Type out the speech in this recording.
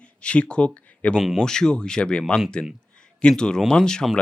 শিক্ষক এবং মসীহ হিসেবে মানতেন। কিন্তু রোমান সাম্রাজ্য।